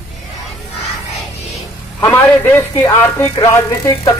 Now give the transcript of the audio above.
हमारे देश की आर्थिक, राजनीतिक तथा।